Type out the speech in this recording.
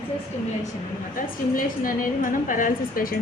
Stimulation అనమాట. Stimulation అనేది మనం పారాలసిస్ పేషెంట్.